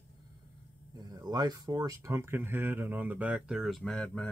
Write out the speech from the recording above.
Life Force, Pumpkinhead, and on the back there is Mad Max.